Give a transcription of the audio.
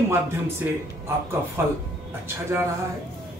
माध्यम से आपका फल अच्छा जा रहा है।